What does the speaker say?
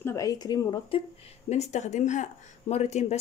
باي كريم مرطب. بنستخدمها مرتين بس.